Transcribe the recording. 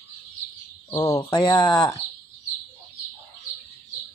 Oh, kaya.